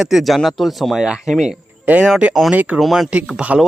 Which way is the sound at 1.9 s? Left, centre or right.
Right.